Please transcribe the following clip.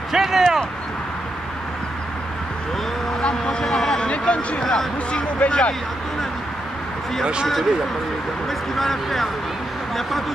Nekončí hra, musí mu bežať. Ouais, je suis étonné, il n'y a pas les Où est-ce qu'il va la faire? Il n'a pas.